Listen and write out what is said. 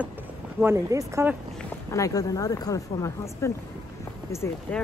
One in this color, and I got another color for my husband. You see it there.